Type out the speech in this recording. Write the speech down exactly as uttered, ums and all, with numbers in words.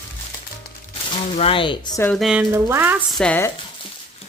All right, so then the last set.